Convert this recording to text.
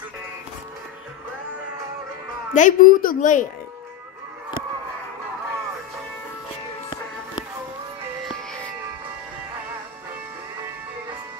They ruled the land.